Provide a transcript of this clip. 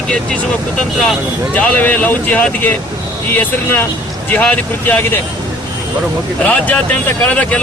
ಹೆಚ್ಚಿಸುವ ಕುತಂತ್ರ ಜಾಲವೇ ಲವ್ ಜಿಹಾದ್ಗೆ ಈ ಹೆಸರಿನ ಜಿಹಾದಿ ಕೃತ್ಯ ಆಗಿದೆ. ರಾಜ್ಯಾದ್ಯಂತ ಕಳೆದ ಕೆಲ.